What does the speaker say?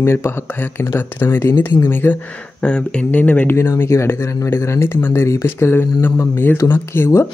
Email පහක් හයක් එන තත්ත්වය තමයි තියෙන්නේ. ඉතින් මේක එන්න එන්න වැඩි වෙනවා මේකේ වැඩ කරන්න වැඩ කරන්න. ඉතින් මම දැන් රීෆ්‍රෙෂ් කරලා වෙන්නම් මම මේල් තුනක් කියෙව්වා.